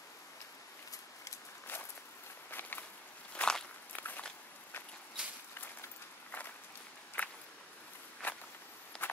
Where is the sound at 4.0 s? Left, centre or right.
Left.